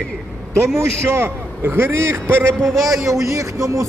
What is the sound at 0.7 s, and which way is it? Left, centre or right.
A man's voice, right.